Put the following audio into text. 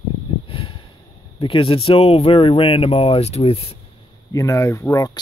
Because it's all very randomized with, you know, rocks.